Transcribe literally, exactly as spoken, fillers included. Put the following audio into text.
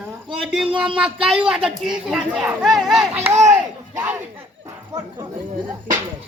போடிங்க அம்மா கை வாத. ஏய், ஏய். யாரு?